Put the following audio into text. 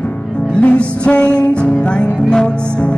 Loose change, banknotes.